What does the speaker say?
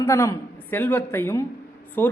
சந்தனம் செல்வத்தையும்.